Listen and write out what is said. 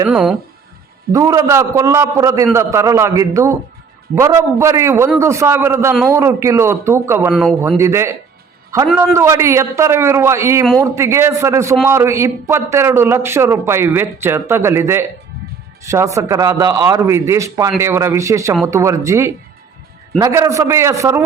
ದೂರದ ಕೊಲ್ಲಾಪುರದಿಂದ ತರಲಾಗಿದ್ದು, ಬರೋಬ್ಬರಿ 1100 ಕಿಲೋ ತೂಕವನ್ನು ಹೊಂದಿದೆ. 11 ಅಡಿ ಎತ್ತರವಿರುವ ಈ ಮೂರ್ತಿಗೆ ಸರಿಸುಮಾರು 22 ಲಕ್ಷ ರೂಪಾಯಿ ವೆಚ್ಚ ತಗಲಿದೆ. ಶಾಸಕರಾದ ಆರ್.ವಿ. ದೇಶಪಾಂಡೆಯವರ ವಿಶೇಷ ಮುತುವರ್ಜಿ, ನಗರಸಭೆಯ ಸರ್ವ.